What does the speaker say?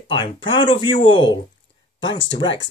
I'm proud of you all. Thanks to Rex.